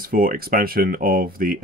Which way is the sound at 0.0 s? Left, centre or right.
Right.